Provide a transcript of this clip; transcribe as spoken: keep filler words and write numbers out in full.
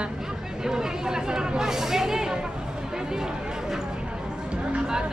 Pwede.